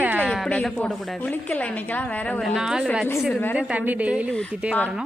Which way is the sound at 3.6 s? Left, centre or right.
Right.